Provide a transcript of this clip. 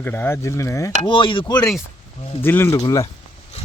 இருக்குடா ஜில்லுன்னு. ஓ, இது கூல் ட்ரிங்க்ஸ். ஜில்லுன்னு இருக்கும்ல.